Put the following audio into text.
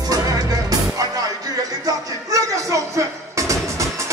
Friend them, and I grade the tacky. Reggae something.